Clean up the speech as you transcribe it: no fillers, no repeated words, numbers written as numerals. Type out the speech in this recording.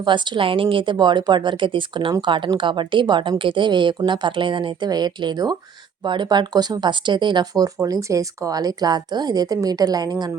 First lining అయితే body part వరకే తీసుకున్నాం, కాటన్ కాబట్టి బాటమ్కి అయితే వేయకున్నా పర్లేదని అయితే వేయట్లేదు. బాడీ పార్ట్ కోసం ఫస్ట్ అయితే ఇలా 4 ఫోల్డింగ్స్ వేసుకోవాలి క్లాత్. ఇదైతే మీటర్ లైనింగ్ అనమాట.